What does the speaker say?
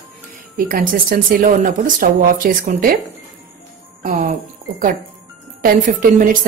ఈ కన్సిస్టెన్సీలో ఉన్నప్పుడు స్టవ్ ఆఫ్ చేసుకుంటే ఒక 10-15 మినిట్స్.